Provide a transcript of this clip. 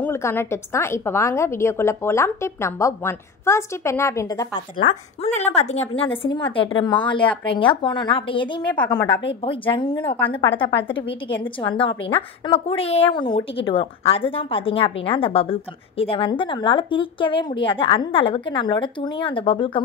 உங்களுக்கான டிப்ஸ் தான். இப்போ வாங்க வீடியோக்குள்ளே போகலாம். Tip number 1, first tip என்ன அப்படின்றத பார்த்துடலாம். முன்னெல்லாம் பார்த்தீங்க அப்படின்னா அந்த cinema theatre, mall, அப்புறம் எங்கேயாவது போனோம்னா அப்படியே எதையுமே பார்க்க மாட்டோம். அப்படியே போய் ஜங்குன்னு உட்காந்து படத்தை பார்த்துட்டு வீட்டுக்கு எந்திரிச்சு வந்தோம் அப்படின்னா நம்ம கூடயே ஒன்று ஒட்டிக்கிட்டு வரும். அதுதான் பார்த்தீங்க அப்படின்னா அந்த பபுள் கம். இதை வந்து நம்மளால் பிரிக்கவே முடியாது. அந்த அளவுக்கு நம்மளோட துணியும் அந்த பபுள் கம்.